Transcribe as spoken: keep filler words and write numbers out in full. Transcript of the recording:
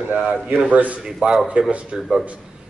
Uh, university biochemistry books.